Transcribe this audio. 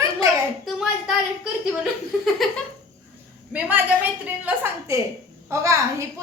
वाटतंय काय? तू माझी तारीफ करते म्हणून. मी माझ्या मैत्रिणीला सांगते, हो का ही.